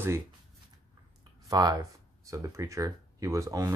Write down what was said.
He? 5, said the preacher. He was only.